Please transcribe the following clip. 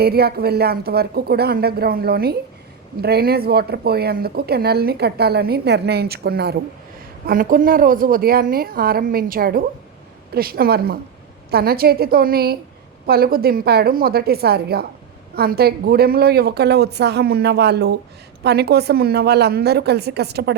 ఏరియాకు వెళ్ళే అంతవరకు కూడా అండర్ గ్రౌండ్లోని డ్రైనేజ్ వాటర్ పోయేందుకు కెనాల్ని కట్టాలని నిర్ణయించుకున్నారు. అనుకున్న రోజు ఉదయాన్నే ఆరంభించాడు కృష్ణవర్మ. తన చేతితోనే పలుగు దింపాడు మొదటిసారిగా. అంతే, గూడెంలో యువకుల ఉత్సాహం ఉన్నవాళ్ళు, పని కోసం ఉన్న వాళ్ళందరూ కలిసి కష్టపడ.